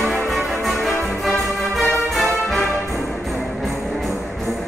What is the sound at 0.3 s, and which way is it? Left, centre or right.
Music, centre.